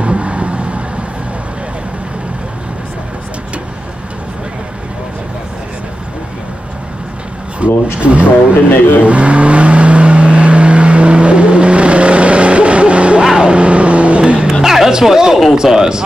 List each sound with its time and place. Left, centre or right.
0.0 s vehicle: right
7.6 s speech: right
9.0 s vehicle: right
14.2 s vehicle: right
14.6 s music: centre
15.5 s a man's voice: right